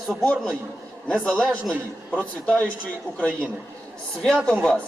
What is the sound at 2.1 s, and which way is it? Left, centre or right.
A man's voice, left.